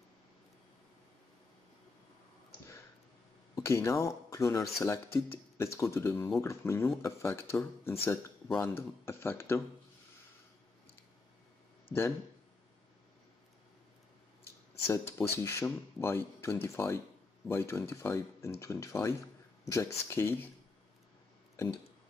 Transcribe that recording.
Okay, now cloner selected, let's go to the MoGraph menu, effector, and set random effector. Then set position by 25 by 25 and 25, jack scale, and